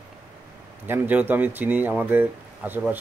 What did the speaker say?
কেন যেহেতু আমি চিনি আমাদের আশেপাশে।